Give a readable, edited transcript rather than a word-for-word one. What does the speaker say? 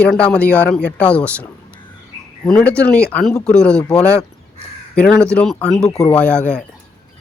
2ஆம் அதிகாரம் 8வது வசனம். உன்னிடத்தில் நீ அன்பு கூறுகிறது போல பிறனிடத்திலும் அன்பு கூறுவாயாக.